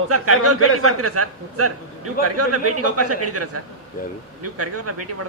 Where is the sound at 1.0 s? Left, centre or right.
Right.